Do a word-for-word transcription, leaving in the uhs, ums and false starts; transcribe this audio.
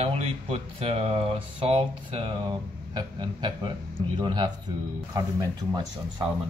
I only put uh, salt uh, pep and pepper. You don't have to condiment too much on salmon.